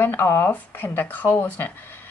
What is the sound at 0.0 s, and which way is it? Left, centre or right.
Speech, left.